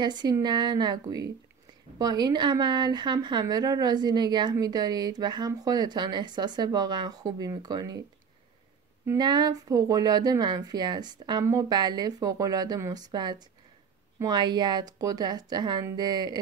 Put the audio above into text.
کسی نه نگویید. با این عمل هم همه را راضی نگه می‌دارید و هم خودتان احساس واقعا خوبی می‌کنید. نه فوق‌العاده منفی است، اما بله فوق‌العاده مثبت، مؤید، قدرت دهنده.